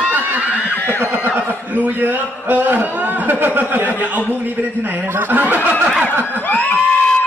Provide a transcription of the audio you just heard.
รูเยอะ เออ อย่าเอามุกนี้ไปเล่นที่ไหนนะครับ